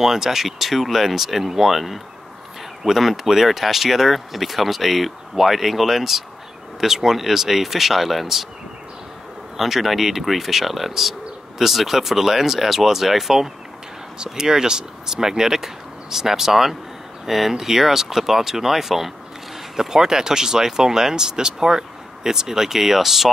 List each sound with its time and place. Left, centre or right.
0.0 s speech: centre
9.6 s speech: centre